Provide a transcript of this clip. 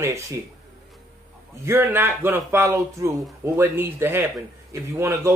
That shit. You're not going to follow through with what needs to happen. If you want to go